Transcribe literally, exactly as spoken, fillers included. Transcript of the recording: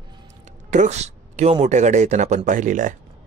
Trucks किंवा मोठ्या गाड्या येताना आपण पाहिलेलं आहे.